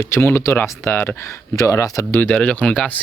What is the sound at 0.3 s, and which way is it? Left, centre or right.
Speech, left.